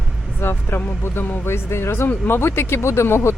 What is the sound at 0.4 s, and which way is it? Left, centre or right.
Speech, left.